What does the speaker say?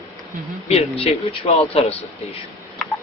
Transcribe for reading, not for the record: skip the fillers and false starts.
Bir şey 3 ve 6 arası değişiyor.